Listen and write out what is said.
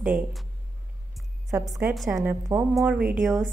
Day. Subscribe channel for more videos.